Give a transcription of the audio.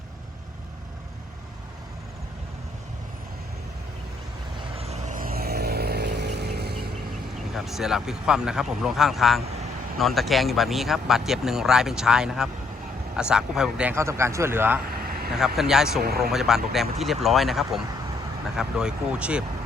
นี่ครับเสียหลักพลิกคว่ำนะครับ ผมลงข้างทาง นอนตะแคงอยู่แบบนี้ครับบาดเจ็บหนึ่งรายเป็นชายนะครับ อาสากู้ภัยปลวกแดงเข้าทำการช่วยเหลือนะครับเคลื่อนย้ายส่งโรงพยาบาลปลวกแดงไปที่เรียบร้อยนะครับผม นะครับโดยกู้ชีพ